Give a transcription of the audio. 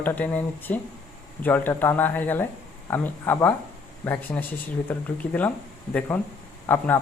টেনে নিচ্ছি। জলটা টানা হয়ে গেলে আমি আবার ভ্যাকসিনের শিশির ভিতরে ঢুকিয়ে দিলাম। দেখুন, আপনা।